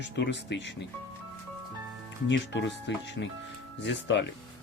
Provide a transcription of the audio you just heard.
Туристичний. Ніж туристичний зі сталі.